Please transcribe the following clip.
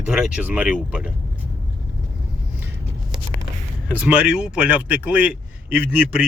До речі, з Маріуполя. З Маріуполя втекли і в Дніпрі.